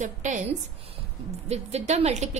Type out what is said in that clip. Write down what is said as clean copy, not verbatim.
Acceptance with the multiplication.